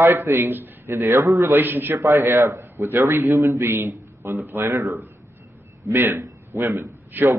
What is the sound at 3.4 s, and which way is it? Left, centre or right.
Speech, right.